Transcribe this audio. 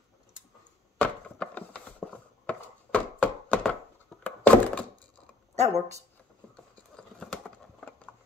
That works.